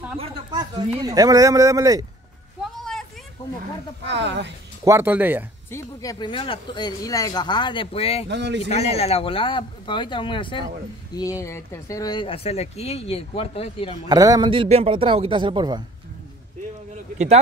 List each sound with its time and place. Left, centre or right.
0.2 s a sound: centre
0.9 s speech: centre
2.6 s a sound: centre
4.0 s speech: right
4.8 s speech: centre
5.7 s speech: centre
8.3 s speech: right
8.6 s speech: left
14.0 s a man's voice: centre
16.9 s a sound: right